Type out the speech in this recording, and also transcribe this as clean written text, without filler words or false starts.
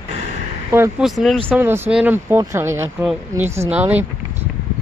Ovaj put sam nešto samo da smo jednom počeli, ako niste znali.